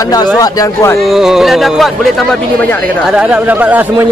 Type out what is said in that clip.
Anda kuat dan kuat. Bila anda kuat, boleh tambah bini banyak, dia kata. Harap-harap dapatlah semuanya.